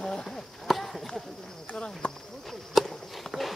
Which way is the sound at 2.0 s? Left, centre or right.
Left.